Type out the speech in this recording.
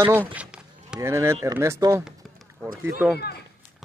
Viene Ernesto, Jorgito.